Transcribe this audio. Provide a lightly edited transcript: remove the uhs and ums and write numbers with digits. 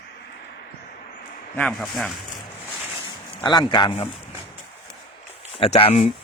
งามครับงาม อลังการครับ อาจารย์